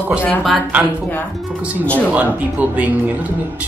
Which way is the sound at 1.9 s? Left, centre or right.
Right.